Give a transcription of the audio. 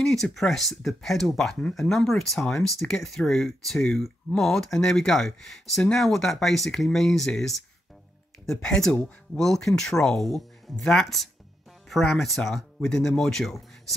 You need to press the pedal button a number of times to get through to mod, and there we go. So now what that basically means is the pedal will control that parameter within the module.